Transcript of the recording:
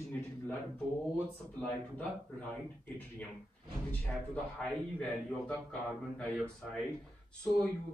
Blood both supply to the right atrium, which have to the high value of the carbon dioxide. So you